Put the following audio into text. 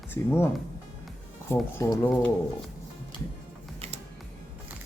สีม่วง โคโคโล